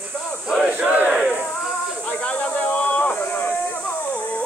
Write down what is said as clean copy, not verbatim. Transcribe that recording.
はい、階段だよ。